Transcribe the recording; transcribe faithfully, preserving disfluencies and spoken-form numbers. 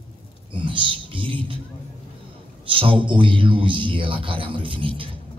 Un spirit? Sau o iluzie la care am râvnit?